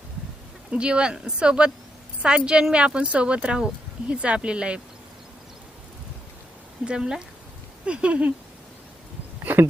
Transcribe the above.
जीवन सोबत सात जन्मी आपण सोबत राहू, हीच आपली लाईफ. जमला?